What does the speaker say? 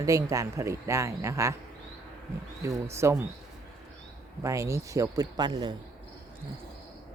เร่งการผลิตได้นะคะ ดูส้ม ใบนี้เขียวปึ๊ดปั้นเลย